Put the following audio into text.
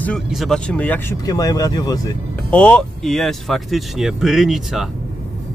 I zobaczymy, jak szybkie mają radiowozy. O, i jest faktycznie Brynica.